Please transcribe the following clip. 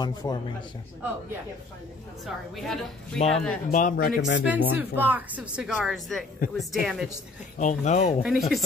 One for me. So. Oh yeah. Sorry, we had Mom an expensive box of cigars that was damaged. Oh no! I need to.